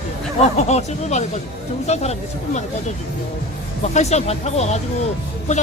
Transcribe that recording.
10분 만에 꺼져. 저 울산 사람인데 10분 만에 꺼져주고요. 막 1시간 반 타고 와가지고 포장.